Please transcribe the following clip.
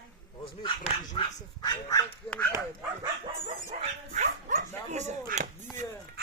Возьміть, пробіжіться. Так, я не знаю. Є.